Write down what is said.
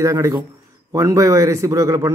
தான் கிடைக்கும். One by Y reciprocal பண்ண.